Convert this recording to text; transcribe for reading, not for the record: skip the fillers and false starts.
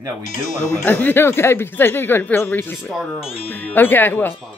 No, we do want to put it. Okay, because I think you're going to be able to reach Just start early with your Okay, I will.